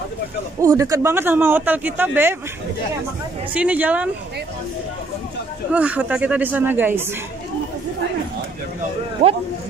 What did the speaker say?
Deket banget sama hotel kita, Beb. Sini jalan. Wah, hotel kita di sana, guys. What?